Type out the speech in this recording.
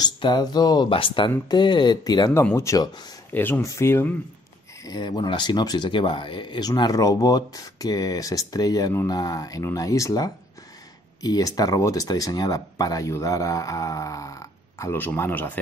Gustado bastante, tirando a mucho. Es un film, bueno, la sinopsis, ¿de qué va? Es una robot que se estrella en una isla y esta robot está diseñada para ayudar a los humanos a hacer